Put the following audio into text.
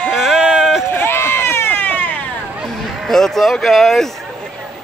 Yeah! What's up, guys?